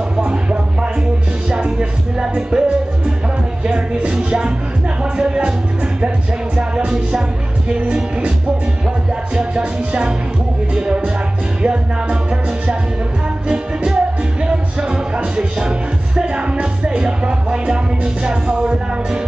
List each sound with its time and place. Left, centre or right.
0.2 s music: right
3.6 s music: right
9.3 s music: right
13.5 s music: centre